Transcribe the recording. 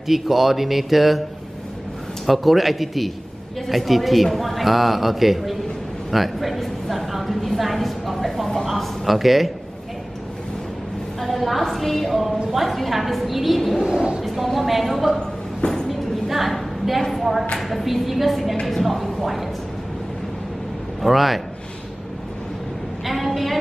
IT coordinator. Oh, Korea ITT. Yes, IT team. Ah, okay. Right. Create this design, to design this platform for us. Okay. Okay. And then lastly, once you have this EDD, it's no more manual work need to be done. Therefore, the physical signature is not required. All right. And may I